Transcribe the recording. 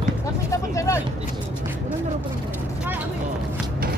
Kapit na.